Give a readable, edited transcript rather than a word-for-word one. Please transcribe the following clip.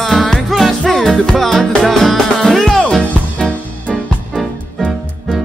In the party time. Low.